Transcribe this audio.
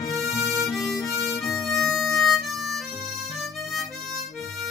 (no speech)